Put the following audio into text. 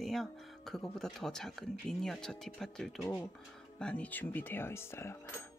그거보다 더 작은 미니어처 teapot들도 많이 준비되어 있어요.